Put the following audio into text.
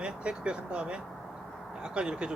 테이크백 한 다음에 약간 이렇게 좀.